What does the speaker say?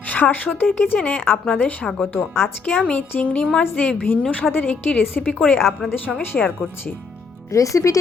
শাশ্বতীর কিচেনে আপনাদের স্বাগত। আজকে আমি চিংড়ি মাছ দিয়ে ভিন্ন স্বাদের একটি রেসিপি করে আপনাদের সঙ্গে শেয়ার করছি। রেসিপিটি।